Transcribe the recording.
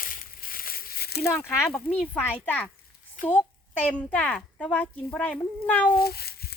พี่น้องคะบักมี่ฝ่ายจ้ะสุกเต็มจ้ะแต่ว่ากินบ่ได้มันเน่า